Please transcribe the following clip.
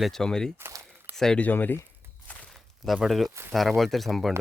ചുമര്, സൈഡ് ചുമര്. അവിടെ ഒരു തറ പോലത്തെ ഒരു സംഭവമുണ്ട്.